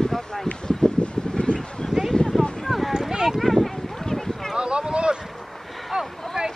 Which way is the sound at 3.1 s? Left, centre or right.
Centre.